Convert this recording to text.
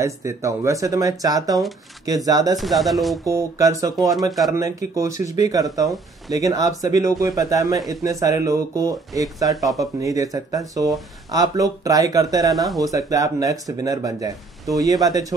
देता हूँ। वैसे तो मैं चाहता हूँ कि ज़्यादा से ज़्यादा लोगों को कर सकूँ और मैं करने की कोशिश भी करता हूँ, लेकिन आप सभी लोगों को भी पता है मैं इतने सारे लोगों को एक साथ टॉपअप नहीं दे सकता। सो आप लोग ट्राई करते रहना, हो सकता है आप नेक्स्ट विनर बन जाए। तो ये बातें।